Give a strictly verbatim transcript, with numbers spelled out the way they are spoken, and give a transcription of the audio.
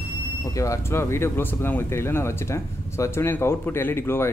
ஓகேவா? ஆக்சுவலாக video close-up தான் உங்களுக்கு தெரியல, நான் வச்சுட்டேன். ஸோ வச்சோடனே எனக்கு output LED glow ஆகிடுச்சு.